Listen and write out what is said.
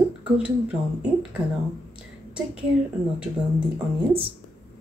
Golden brown in color. Take care not to burn the onions.